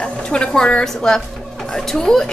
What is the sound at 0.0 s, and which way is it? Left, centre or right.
A woman's voice, centre.